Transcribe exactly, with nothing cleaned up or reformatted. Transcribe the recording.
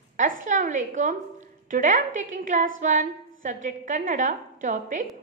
Assalamu alaikum. Today I am taking class one, subject Kannada, topic.